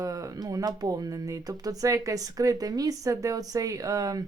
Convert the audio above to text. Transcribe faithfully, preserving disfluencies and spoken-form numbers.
Ну, наповнений. Тобто це якесь скрите місце, де оцей. Е,